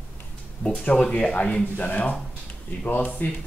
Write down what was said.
목적어 뒤에 ing잖아요. 이거 sit.